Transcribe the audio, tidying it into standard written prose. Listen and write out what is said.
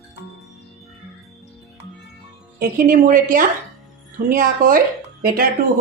এইখিনি মোৰ এতিয়া ধুনীয়াকৈ বেটাৰটো।